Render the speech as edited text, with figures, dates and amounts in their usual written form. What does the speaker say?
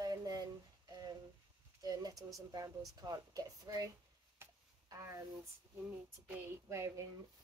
And then the nettles and brambles can't get through, and you need to be wearing